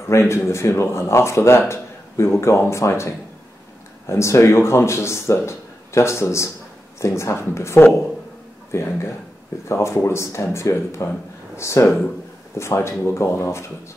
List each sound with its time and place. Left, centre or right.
0.1 s speech: left